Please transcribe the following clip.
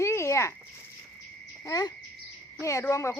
ที่อ่ะ ฮะ เนี่ยรวมกับ